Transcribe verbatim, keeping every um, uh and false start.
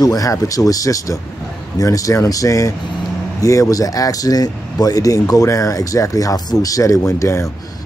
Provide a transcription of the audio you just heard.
Shooting happened to his sister. You understand what I'm saying? Yeah, it was an accident, but it didn't go down exactly how Fru said it went down.